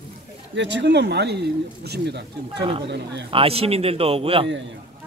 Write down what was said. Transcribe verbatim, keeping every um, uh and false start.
예, 지금은 많이 오십니다. 지금 전에보다는. 예. 아, 시민들도 오고요. 예, 예, 예.